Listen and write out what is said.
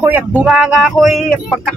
Ko, bunganga ko eh. Pagka